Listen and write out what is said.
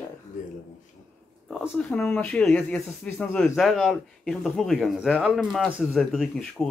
ווער למשל? דא אויסרעכענען אן א שיעור, יעצט זאלסטו וויסן אזוי, זייער אלע, איך בין דאך נאכגעגאנגען, זייער אלע מעשות וואס זיי דרוקן שקרים.